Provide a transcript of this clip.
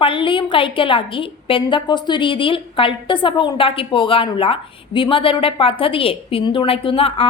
പള്ളിയും കൈക്കലാക്കി പെന്തക്കോസ്തു രീതിയിൽ കൾട്ട് സഭ ഉണ്ടാക്കി പോകാനുള്ള വിമതരുടെ പദ്ധതിയെ പിന്തുണയ്ക്കുന്ന